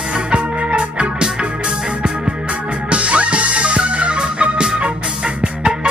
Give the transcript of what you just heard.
(no speech)